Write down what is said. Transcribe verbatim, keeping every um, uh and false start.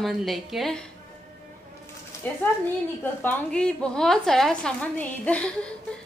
सामान लेके ये सब नहीं निकल पाऊंगी, बहुत सारा सामान है इधर।